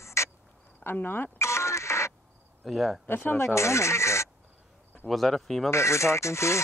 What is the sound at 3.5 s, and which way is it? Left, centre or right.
Speech, left.